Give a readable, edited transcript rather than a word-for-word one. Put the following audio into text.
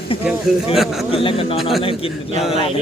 เที่ยงคืน กินแล้วก็นอน นอนแล้วกิน